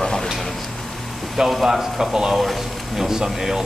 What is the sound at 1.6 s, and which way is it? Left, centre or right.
Speech, centre.